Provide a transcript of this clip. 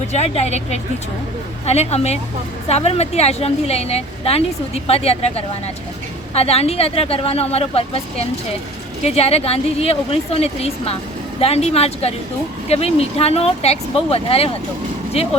ગુજરાત ડાયરેક્ટરેટથી છું અને અમે સાબરમતી આશ્રમથી લઈને દાંડી સુધી પદયાત્રા કરવાના છે. આ દાંડી યાત્રા કરવાનો અમારો પર્પસ એમ છે કે જ્યારે ગાંધીજીએ 1930માં દાંડી માર્ચ કર્યું હતું કે ભાઈ, મીઠાનો ટેક્સ બહુ વધારે હતો, જે.